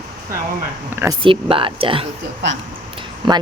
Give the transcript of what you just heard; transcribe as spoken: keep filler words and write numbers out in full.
สร้างว่ามา ละสิบบาทจ้ะ เสือฝั่ง